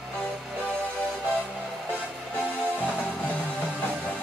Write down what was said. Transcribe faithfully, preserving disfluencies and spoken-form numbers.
(no speech)